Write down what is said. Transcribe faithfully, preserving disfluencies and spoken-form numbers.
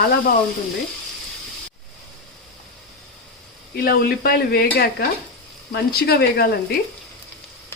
చాలా బాగుంటుంది. ఇలా ఉల్లిపాయలు వేగాక, మంచిగా వేగాలండి.